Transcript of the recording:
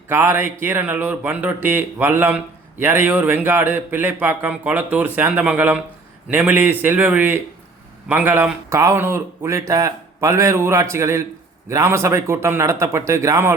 காரை, கீரநல்லூர், பண்ருட்டி, வல்லம், எறையூர், வெங்காடு, பிள்ளைப்பாக்கம், கொளத்தூர், சேந்தமங்கலம், நெமிலி, செல்வவிழி மங்கலம், காவனூர் உள்ளிட்ட பல்வேறு ஊராட்சிகளில் கிராம சபை கூட்டம் நடத்தப்பட்டு கிராம.